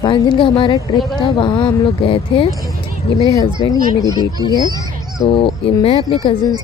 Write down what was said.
5 दिन का हमारा ट्रिप था, वहाँ हम लोग गए थे। ये मेरे हस्बैंड, ये मेरी बेटी है। तो मैं अपने कज़न्स।